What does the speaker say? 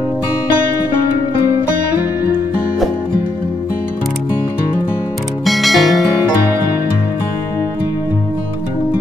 (no speech)